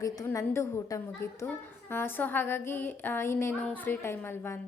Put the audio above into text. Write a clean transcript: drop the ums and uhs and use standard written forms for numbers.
ಮುಗೀತು, ನಂದು ಊಟ ಮುಗೀತು. ಸೊ ಹಾಗಾಗಿ ಇನ್ನೇನು ಫ್ರೀ ಟೈಮ್ ಅಲ್ವಾ.